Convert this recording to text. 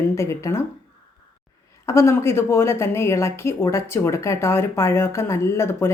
വെന്ത് കിട്ടണം. അപ്പം നമുക്ക് ഇതുപോലെ തന്നെ ഇളക്കി ഉടച്ചു കൊടുക്കാം കേട്ടോ. ആ ഒരു പഴമൊക്കെ നല്ലതുപോലെ.